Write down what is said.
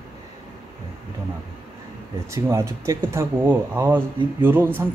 예, 일어나고. 예, 지금 아주 깨끗하고, 요런 상태.